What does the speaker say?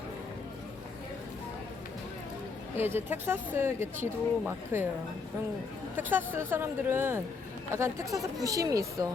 이게 이제 텍사스 이게 지도 마크예요. 그럼 텍사스 사람들은 약간 텍사스 부심이 있어.